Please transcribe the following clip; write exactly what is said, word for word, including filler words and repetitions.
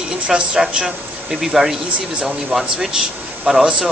Infrastructure may be very easy with only one switch, but also